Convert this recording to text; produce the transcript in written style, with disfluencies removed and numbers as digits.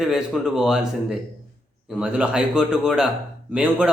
వేసుకుంటూ పోవాల్సిందే. ఈ మధ్యలో హైకోర్టు కూడా మేము కూడా.